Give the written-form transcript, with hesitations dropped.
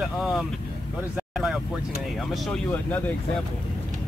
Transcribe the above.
Go to Zechariah 14:8. I'm gonna show you another example.